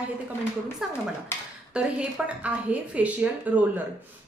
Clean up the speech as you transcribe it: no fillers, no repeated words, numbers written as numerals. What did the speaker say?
आहे ते कमेंट करून सांगा मला. तर हे पण आहे फेशियल रोलर.